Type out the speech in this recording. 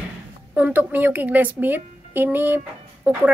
Untuk Miyuki Glass Bead ini ukuran